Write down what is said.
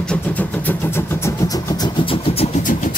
(no speech)